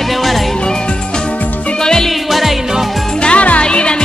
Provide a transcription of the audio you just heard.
Warayno siko weli warayno ndara yiɗane.